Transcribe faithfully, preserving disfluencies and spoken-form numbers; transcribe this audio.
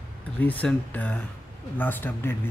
Recent uh, last update.